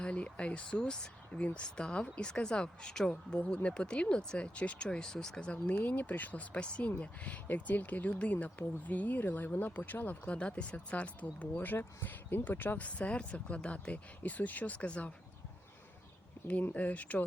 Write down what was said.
А Ісус, Він встав і сказав, що Богу не потрібно це, чи що Ісус сказав? Нині прийшло спасіння. Як тільки людина повірила і вона почала вкладатися в Царство Боже, Він почав серце вкладати. Ісус що сказав? Він що?